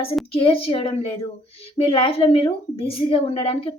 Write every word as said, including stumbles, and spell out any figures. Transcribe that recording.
Care చేయడం లేదు. మీ లైఫ్లో మీరు బిజీగా ఉండడానికి.